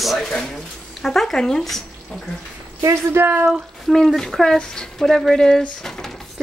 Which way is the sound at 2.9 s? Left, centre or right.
Right.